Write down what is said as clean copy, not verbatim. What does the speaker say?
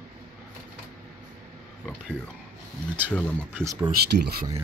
Up here. You can tell I'm a Pittsburgh Steelers fan.